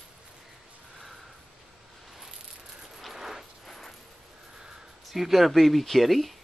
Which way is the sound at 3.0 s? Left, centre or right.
Centre.